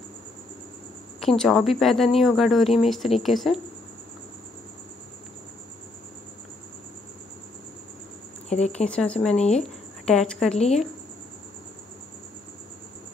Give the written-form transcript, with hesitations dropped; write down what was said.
खिंचाव भी पैदा नहीं होगा डोरी में इस तरीके से। ये देखें, इस तरह से मैंने ये अटैच कर ली है।